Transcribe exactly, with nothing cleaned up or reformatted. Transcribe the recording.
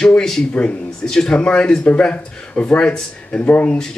Joy she brings. It's just her mind is bereft of rights and wrongs. She